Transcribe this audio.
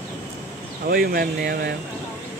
How are you, ma'am? Neha ma'am.